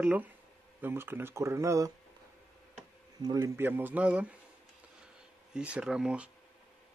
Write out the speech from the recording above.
Vemos que no escurre nada, no limpiamos nada y cerramos.